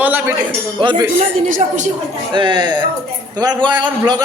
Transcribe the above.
OLA. যে কোনো জিনিসও খুশি হয়ে যায়। তোমার ফুয়া এখন ব্লগার।